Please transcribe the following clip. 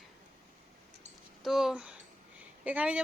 তো এখানে যে।